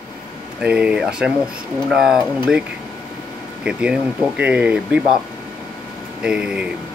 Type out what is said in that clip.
Hacemos un lick que tiene un toque bebop.